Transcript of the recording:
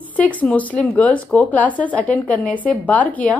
6 मुस्लिम girls को classes attend करने से बार किया।